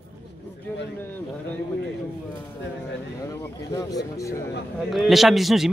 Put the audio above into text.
La, cḥal mi zi-s nuzi?